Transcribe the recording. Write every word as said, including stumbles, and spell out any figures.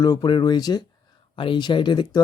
উপরে রয়েছে। আর এই সাইডে দেখতে।